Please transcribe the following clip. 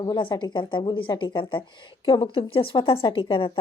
मुलासाठी करताय, मुलीसाठी करताय किंवा मग तुमच्या स्वतःसाठी करताय.